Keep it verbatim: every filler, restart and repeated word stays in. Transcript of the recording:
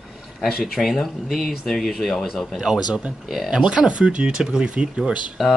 Actually train them. These, they're usually always open. Always open? Yeah. And what kind of food do you typically feed yours? Uh,